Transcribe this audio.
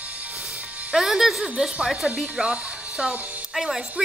And then there's just this part, it's a beat drop. So, anyways, 3.